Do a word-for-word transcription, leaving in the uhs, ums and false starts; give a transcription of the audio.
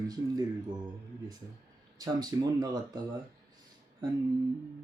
힘들고 이래서 잠시 못 나갔다가 한.